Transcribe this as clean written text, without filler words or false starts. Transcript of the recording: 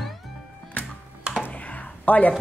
Olha,